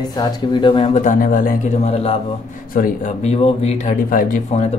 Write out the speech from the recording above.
आज की वीडियो में हम बताने वाले हैं कि जो हमारा Vivo V30 5G phone है तो।